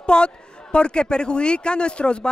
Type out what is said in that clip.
POT porque perjudica nuestros